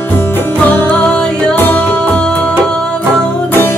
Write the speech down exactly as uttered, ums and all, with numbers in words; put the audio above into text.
माया।